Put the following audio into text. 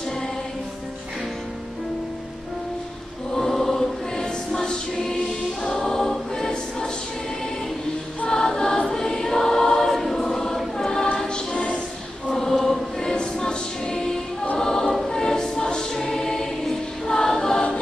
Oh Christmas tree, oh Christmas tree, how lovely are your branches. Oh Christmas tree, oh Christmas tree, how lovely.